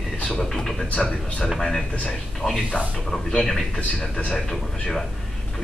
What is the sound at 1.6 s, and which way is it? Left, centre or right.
A man's voice, centre.